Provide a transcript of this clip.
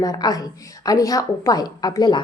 आहे आणि हा उपाय आपल्याला.